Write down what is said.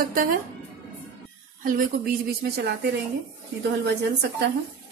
सकता है। हलवे को बीच बीच में चलाते रहेंगे, नहीं तो हलवा जल सकता है।